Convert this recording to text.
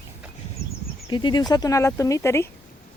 किती दिवसातून आलात तुम्ही तरी?